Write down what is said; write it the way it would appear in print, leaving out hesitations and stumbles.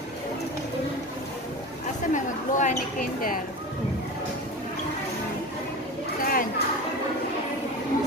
Asa may magluan ni Kinder? Saan?